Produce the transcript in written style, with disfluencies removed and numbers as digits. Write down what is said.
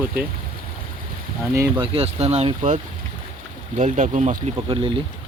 होते आणि बाकी असताना आम्ही परत गल टाकून मासली पकडलेली.